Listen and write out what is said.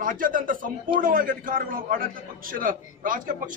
ರಾಜ್ಯಾದ್ಯಂತ ಸಂಪೂರ್ಣವಾಗಿ ಅಧಿಕಾರಗಳು ಆಡಳಿತ ಪಕ್ಷದ ರಾಜಕೀಯ ಪಕ್ಷ.